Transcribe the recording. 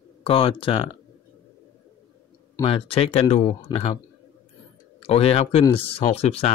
ก็จะมาเช็คกันดูนะครับ โอเคครับขึ้น 63